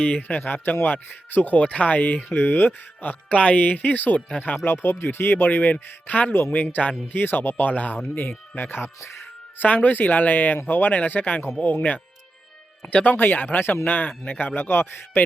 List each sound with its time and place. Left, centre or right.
0.2 s speech: left
3.3 s speech: left
3.6 s speech: left
4.6 s speech: left
5.7 s speech: left
9.6 s speech: left
12.9 s speech: left
13.1 s speech: left